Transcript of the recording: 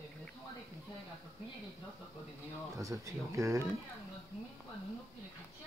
때문에 청와대 근처에 가서 그 얘기를 들었었거든요. 다섯, 오케이. 영민관이라는 건 국민과 눈높이를 같이.